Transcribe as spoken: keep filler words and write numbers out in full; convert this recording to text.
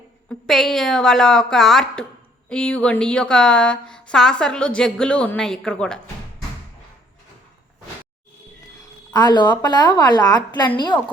Pay వాళ్ళ ఒక art. ఇదిగోండి, ఈ యొక్క సాసర్లు, జగ్గులు ఉన్నాయి ఇక్కడ కూడా. ఆ లోపల వాళ్ళ ఆర్ట్లన్నీ.